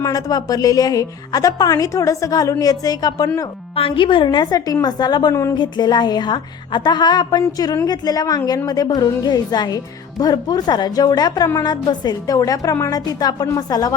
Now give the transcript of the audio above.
प्रमाणात वापरलेली आहे. आता पाणी थोडंसं घालून याचं एक आपण वांगी भरण्यासाठी मसाला बनवून घेतलेला आहे हा. आता हा आपण चिरून घेतलेल्या वांग्यांमध्ये भरून घ्यायचा आहे. भरपूर सारा, जेवढ्या प्रमाणात बसेल तेवढ्या प्रमाणात इथं आपण मसाला.